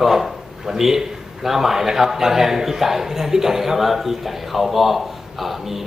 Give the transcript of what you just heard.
ก็วันนี้หน้าใหม่นะครับ มาแทนพี่ไก่ มาแทนพี่ไก่ครับ ว่าพี่ไก่เขาก็มี